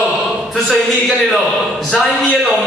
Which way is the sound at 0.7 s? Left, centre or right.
Centre.